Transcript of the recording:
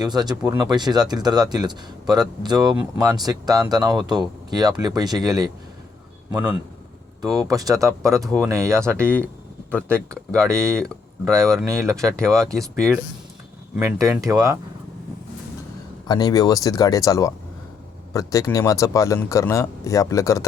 दिवसाचे पूर्ण पैसे जातील तर जातीलच, परत जो मानसिक ताणतणाव होतो की आपले पैसे गेले म्हणून, तो पश्चाताप परत होऊ नये यासाठी प्रत्येक गाडी ड्रायव्हरनी लक्षात ठेवा की स्पीड मेंटेन ठेवा आणि व्यवस्थित गाडी चालवा. प्रत्येक नियमाचं पालन करणं हे आपलं कर्तव्य.